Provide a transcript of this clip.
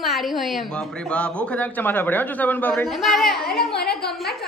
મારી હોય એમ. બાપરે બાપ, બહુ ખતરનાક ચમાસા પડ્યા હો જોસાબેન, બાપરે. મારે એટલે મને ગમવા.